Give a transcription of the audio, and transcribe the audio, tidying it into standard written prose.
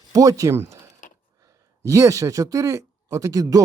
Потім є ще 4 отакі.